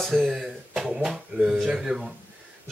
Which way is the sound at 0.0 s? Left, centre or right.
Centre.